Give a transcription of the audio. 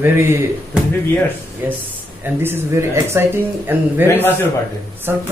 Very 25 years. Yes, and this is very exciting and very. When was your birthday?